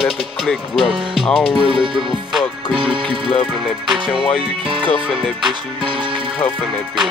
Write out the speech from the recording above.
Let the click rub. I don't really give a fuck, cause you keep loving that bitch. And why you keep cuffing that bitch and you just keep huffing that bitch.